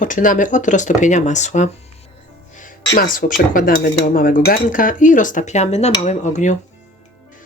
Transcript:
Zaczynamy od roztopienia masła. Masło przekładamy do małego garnka i roztapiamy na małym ogniu.